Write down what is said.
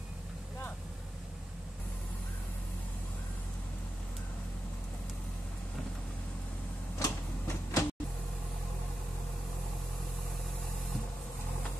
(no speech)